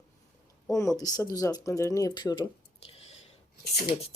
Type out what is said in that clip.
Olmadıysa düzeltmelerini yapıyorum. Size de.